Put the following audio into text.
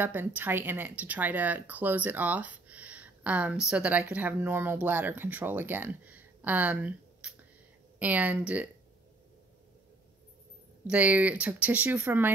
Up and tighten it to try to close it off so that I could have normal bladder control again. And they took tissue from my